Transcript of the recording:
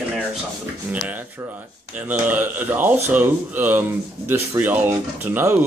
In there or something. Yeah, that's right. And also, just for y'all to know,